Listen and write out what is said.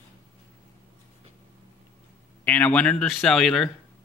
And I went under cellular.